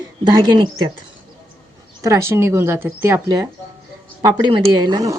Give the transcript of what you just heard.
धागे निघतात, तर असे निघून जातात, ते आपल्या पापडीमध्ये यायला नको.